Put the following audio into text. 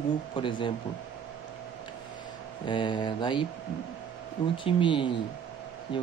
Por exemplo. Daí o time.